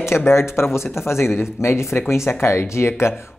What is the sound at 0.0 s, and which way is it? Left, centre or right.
Speech, left.